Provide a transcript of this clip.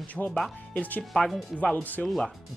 Te roubar, eles te pagam o valor do celular.